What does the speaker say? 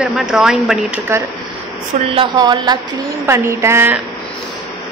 Drawing பண்ணிகிட்ருக்காரு. ஃபுல்லாக ஹால்லாம் clean பண்ணிட்டேன்.